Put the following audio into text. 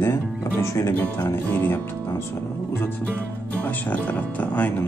Bakın şöyle bir tane eğri yaptıktan sonra uzatıp aşağı tarafta aynı.